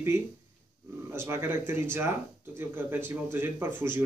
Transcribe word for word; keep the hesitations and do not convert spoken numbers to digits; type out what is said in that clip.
Es va caracteritzar, tot i el que pensi molta gent, per fusionar.